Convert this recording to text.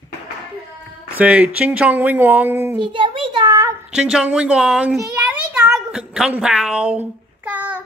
Say ching chong wing wong. Ching chong wing wong. Kung pao.